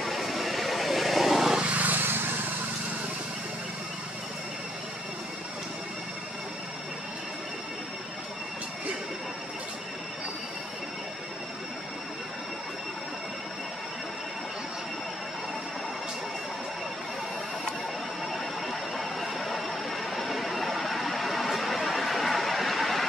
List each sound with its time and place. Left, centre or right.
0.0 s vehicle: centre
1.6 s vehicle: right
18.3 s a sound: centre